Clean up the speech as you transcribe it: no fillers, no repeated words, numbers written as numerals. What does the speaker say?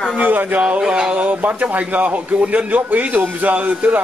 Cũng như là nhờ ban chấp hành hội cựu quân nhân góp ý rồi giờ tức là.